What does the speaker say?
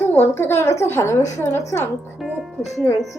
মন থেকে এনেছো, ভালোবেসে এনেছো, আমি খুব খুশি হয়েছি।